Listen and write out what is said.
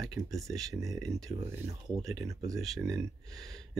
I can position it into and hold it in a position and